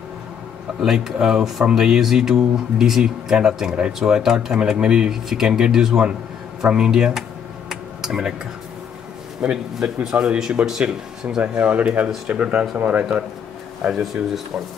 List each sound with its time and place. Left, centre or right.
0.7 s speech: centre
7.7 s a sound: centre
9.4 s speech: right
11.3 s speech: right
13.8 s speech: centre